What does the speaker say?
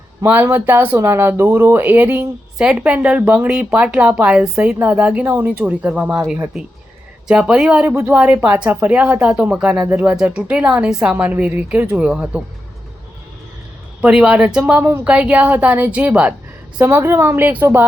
માલમત્તા, સોનાના દોરો, earring, set, pedal, બંગડી, પાટલા, પાયલ સહિતના દાગીનાઓની ચોરી કરવામાં આવી હતી. જ્યાં પરિવારે બુધવારે પાછા ફર્યા હતા તો મકાનના દરવાજા તૂટેલા અને સામાન વેરવિખેર જોયો હતો. પરિવાર અચંબામાં મુકાઈ ગયા હતા અને જે બાદ સમગ્ર મામલે 112.